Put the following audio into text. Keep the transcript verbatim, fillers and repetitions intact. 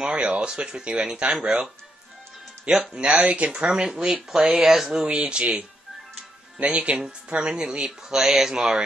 Mario. I'll switch with you anytime, bro. Yep, now you can permanently play as Luigi. Then you can permanently play as Mario.